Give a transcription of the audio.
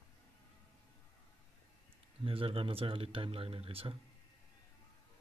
Major गर्न चाहिँ अलिक टाइम लाग्ने रहेछ।